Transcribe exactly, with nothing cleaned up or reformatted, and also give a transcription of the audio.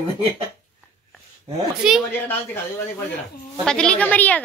पतली कमरिया का डांस दिखा दो एक बार जरा। पतली कमरिया।